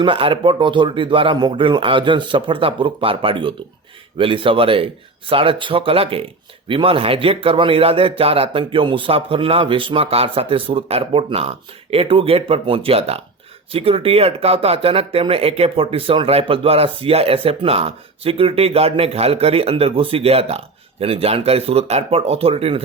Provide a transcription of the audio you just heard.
Airport authority દ્વારા મોકડ્રીલનું આયોજન સફળતાપૂર્વક પાર પાડ્યું હતું. વહેલી સવારે 6:30 કલાકે વિમાન હાઈજેક કરવાના ઈરાદે ચાર આતંકીઓ મુસાફરના વેશમાં કાર સાથે સુરત એરપોર્ટના A2 gate પર પહોંચ્યા હતા. સિક્યુરિટીએ અટકાવતા અચાનક તેમણે AK-47 rifle દ્વારા સીઆઈએસએફના સિક્યુરિટી ગાર્ડને ઘાયલ કરી અંદર ઘૂસી ગયા હતા, જેની જાણકારી સુરત એરપોર્ટ ઓથોરિટીને.